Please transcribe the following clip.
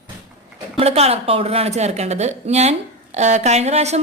നമ്മൾ കളർ പൗഡറാണ് ചേർക്കേണ്ടത്. ഞാൻ കഴിഞ്ഞ പ്രാവശ്യം